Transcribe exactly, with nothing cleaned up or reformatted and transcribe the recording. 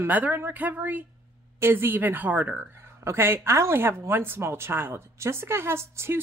Mother in recovery is even harder. Okay, I only have one small child. Jessica has two.